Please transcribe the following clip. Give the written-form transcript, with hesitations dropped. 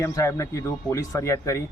સાહેબને કીધું, પોલીસ ફરિયાદ કરી.